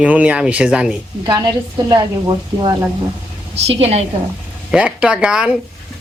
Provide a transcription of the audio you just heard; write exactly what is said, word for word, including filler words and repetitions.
শুনি, আমি সে জানি। গানের স্কুলে আগে ভর্তি হওয়া লাগবে, শিখে নাই তো। একটা গান।